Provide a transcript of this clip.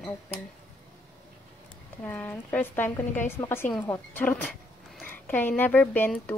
Open. Taran. First time ko ni guys makasinghot. Charot. Kay never been to.